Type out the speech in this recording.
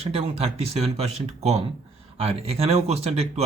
এবং 37% কম। আর এখানেও কোশ্চেনটা একটু।